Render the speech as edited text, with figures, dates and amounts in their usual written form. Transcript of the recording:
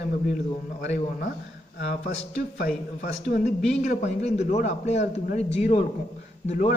எப்படி எழுதுவோம்னா, வரைவோம்னா, ஃபஸ்ட்டு வந்து பிங்கிற பாயிண்டில் இந்த லோடு அப்ளை ஆகிறதுக்கு முன்னாடி ஜீரோ இருக்கும். இந்த லோடு.